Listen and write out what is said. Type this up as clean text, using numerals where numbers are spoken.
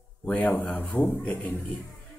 Where we have ANE.